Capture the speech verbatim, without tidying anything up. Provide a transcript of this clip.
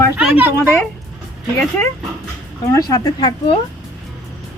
First time তোমাদের, ঠিক আছে, তোমরা সাথে থাকো।